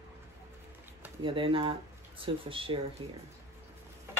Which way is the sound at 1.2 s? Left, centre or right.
Centre.